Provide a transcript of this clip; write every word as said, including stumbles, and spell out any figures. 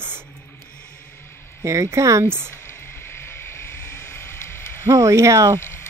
Here he comes. Holy hell.